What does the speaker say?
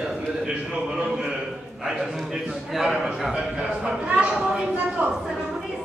Deci nu, vă rog, aici sunteți marea majoritate care ați participat. Dragi convingători, să rămâneți.